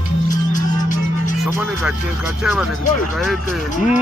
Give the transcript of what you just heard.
Somoni kache, kache bane kipeka ete.